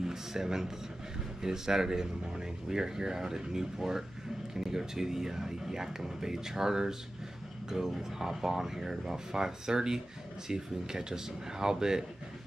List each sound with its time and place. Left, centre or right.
0.0 s speech: centre